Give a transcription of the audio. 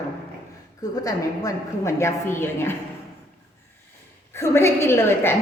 คือเข้าใจไหมว่าคือเหมือนยาฟรีอะไรเงี้ย คือไม่ได้กินเลยแต่